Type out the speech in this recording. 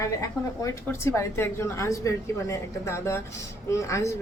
আর এখন ওয়েট করছি, বাড়িতে একজন আসবে আর কি, মানে একটা দাদা আসবে।